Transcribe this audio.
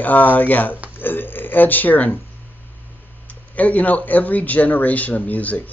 Yeah, Ed Sheeran. You know, every generation of music.